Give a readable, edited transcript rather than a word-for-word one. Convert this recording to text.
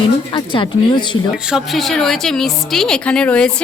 Menu আর চাটনিও ছিল। সবশেষে রয়েছে মিষ্টি, এখানে রয়েছে।